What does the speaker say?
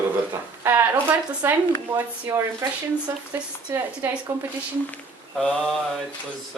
Roberta. Roberta Sen, what's your impressions of this today's competition? It was.